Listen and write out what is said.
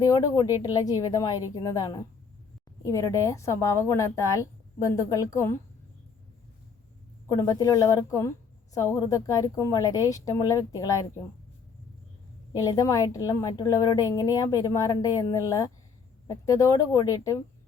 കൂടിയിട്ടുള്ള ജീവിതമായിരിക്കുന്നതാണ്. ഇവരുടെ സ്വഭാവ ഗുണത്താൽ ബന്ധുക്കൾക്കും കുടുംബത്തിലുള്ളവർക്കും സൗഹൃദക്കാർക്കും വളരെ ഇഷ്ടമുള്ള വ്യക്തികളായിരിക്കും. ലളിതമായിട്ടുള്ള മറ്റുള്ളവരോട് എങ്ങനെയാണ് പെരുമാറേണ്ടത് എന്നുള്ള വ്യക്തതയോട് കൂടിയിട്ട്.